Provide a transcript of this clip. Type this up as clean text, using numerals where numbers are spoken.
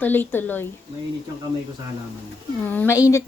Tuloy-tuloy. Mainit yung kamay ko sa halaman. Mainit.